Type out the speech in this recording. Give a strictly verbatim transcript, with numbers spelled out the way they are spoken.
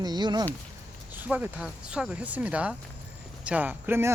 이유는 수박을 다 수확을 했습니다. 자, 그러면.